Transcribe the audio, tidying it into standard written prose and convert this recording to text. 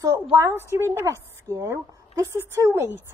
So whilst you're in the rescue, this is 2 metres.